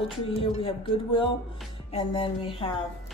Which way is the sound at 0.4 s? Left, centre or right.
Centre.